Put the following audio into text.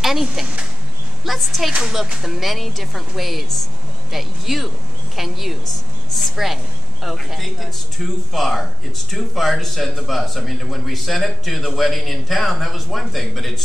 Anything. Let's take a look at the many different ways that you can use SprayOK. I think it's too far. It's too far to send the bus. I mean, when we sent it to the wedding in town, that was one thing, but it's